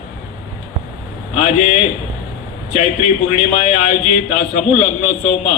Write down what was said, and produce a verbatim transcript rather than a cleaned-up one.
આજે ચૈત્રી પૂર્ણિમાએ આયોજિત આ સમૂહ લગ્નોત્સવમાં.